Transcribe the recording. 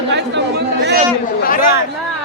काय संबंध?